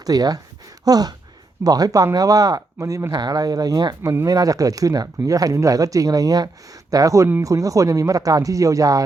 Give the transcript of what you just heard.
เสีย บอกให้ฟังนะว่ามันมีปัญหาอะไรอะไรเงี้ยมันไม่น่าจะเกิดขึ้นอ่ะถึงจะแผ่นดินไหวก็จริงอะไรเงี้ยแต่คุณก็ควรจะมีมาตรการที่เยียวยา